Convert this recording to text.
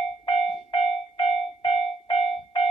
(no speech)